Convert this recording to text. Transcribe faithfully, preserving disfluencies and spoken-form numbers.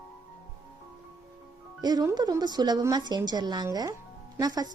இது ரொம்ப ரொம்ப சுலபமாக செஞ்சிடலாங்க. நான் ஃபஸ்ட்.